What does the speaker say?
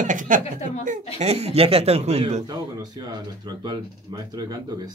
Y acá estamos. Y acá están juntos. Gustavo conoció a nuestro actual maestro de canto, que es